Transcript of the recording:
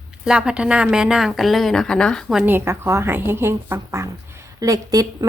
ลาวพัฒนาแม่นางกันเลยเนาะค่ะเนาะวันนี้ก็ขอให้เฮงๆปังๆเลขติดแ